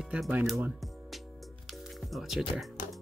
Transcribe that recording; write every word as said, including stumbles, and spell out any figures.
That binder one. Oh, it's right there.